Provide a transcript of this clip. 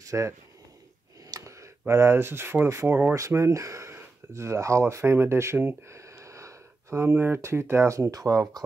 Set. But this is for the Four Horsemen. This is a Hall of Fame edition from their 2012.